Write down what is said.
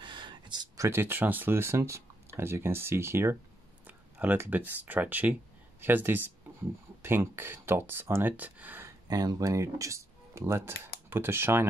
It's pretty translucent, as you can see here, a little bit stretchy. It has these pink dots on it, and when you just put a shine